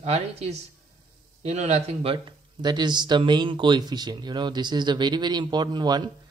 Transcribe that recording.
RH is, nothing but that is the main coefficient. This is the very, very important one.